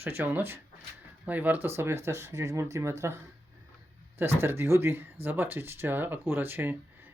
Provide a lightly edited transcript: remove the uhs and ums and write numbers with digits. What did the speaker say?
Przeciągnąć. No i warto sobie też wziąć multimetra, tester diody, zobaczyć, czy akurat się